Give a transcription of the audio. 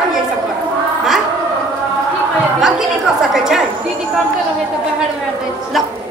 ई सब करत? हाँ, बाकी नहि कऽ सकै छै। दीदी करते रहै तऽ बाहर उहार दै छै। ला।